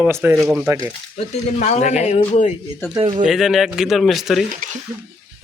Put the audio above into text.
অবস্থা এরকম থাকে। প্রতিদিন মাল বানাই ওই এটা তো। এই দেন এক গীতর মিস্ত্রি।